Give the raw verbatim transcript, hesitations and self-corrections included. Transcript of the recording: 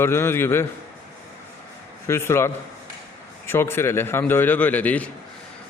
Gördüğünüz gibi hüsran çok fireli, hem de öyle böyle değil.